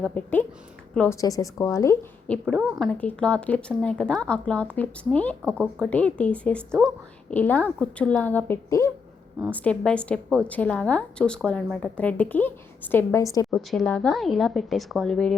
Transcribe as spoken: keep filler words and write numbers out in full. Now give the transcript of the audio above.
పెట్టి క్లోజ్ చేసేసుకోవాలి. ఇప్పుడు మనకి క్లాత్ క్లిప్స్ ఉన్నాయి కదా, ఆ క్లాత్ క్లిప్స్ని ఒక్కొక్కటి తీసేస్తూ ఇలా కుచ్చుల్లాగా పెట్టి step by step వచ్చేలాగా చూసుకోవాలన్నమాట. థ్రెడ్కి step by step వచ్చేలాగా ఇలా పెట్టేసుకోవాలి. వీడియో.